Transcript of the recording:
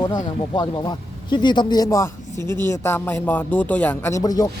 นะอย่างบอกพ่อจะบอกว่า คิดดีทำดีเห็นบ่สิ่งดีๆตามมาเห็นบ่ดูตัวอย่าง อันนี้บ่ได้ยก